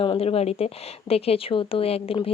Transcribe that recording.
আমাদের বাড়িতে দেখেছো তো একদিন।